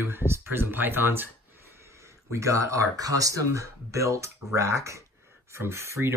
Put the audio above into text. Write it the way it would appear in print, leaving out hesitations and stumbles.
Prism Pythons. We got our custom built rack from